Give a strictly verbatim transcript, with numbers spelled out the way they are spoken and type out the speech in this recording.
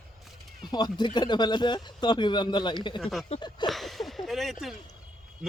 অর্ধেক কাটে ফেলে তরকারি রান্না লাগে। এটা একটু।